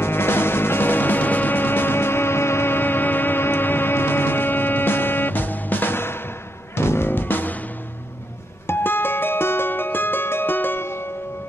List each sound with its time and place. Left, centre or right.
0.0 s music: left
8.6 s music: left